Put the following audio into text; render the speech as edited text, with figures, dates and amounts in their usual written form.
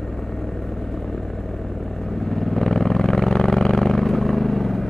(no speech)